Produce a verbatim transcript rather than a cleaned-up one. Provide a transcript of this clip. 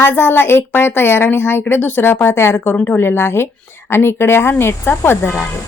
हा झाला एक पाय तयार आणि हा इकडे दुसरा पाय तयार करून ठेवलेला आहे आणि इकडे हा नेटचा पदर आहे.